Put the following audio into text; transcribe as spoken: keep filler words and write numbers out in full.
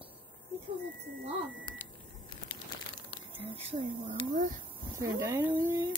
Because it's lava. It's actually lava? Is there a dino in there?